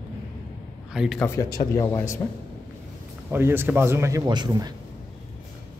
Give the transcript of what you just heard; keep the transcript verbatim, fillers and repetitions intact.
Height काफ़ी अच्छा दिया हुआ है इसमें। और ये इसके बाजू में ही वॉशरूम है।